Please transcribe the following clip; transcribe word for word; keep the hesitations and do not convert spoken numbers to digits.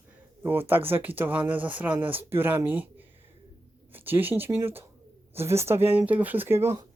Było tak zakitowane, zasrane z piórami. W dziesięć minut z wystawianiem tego wszystkiego.